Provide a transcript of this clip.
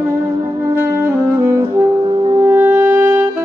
(no speech)